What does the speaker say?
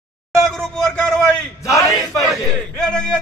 ग्रुपवर कारवाई झालीच पाहिजे. बेढंगे.